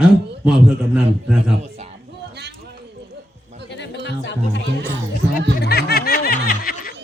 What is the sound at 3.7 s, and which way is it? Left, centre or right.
Music, left.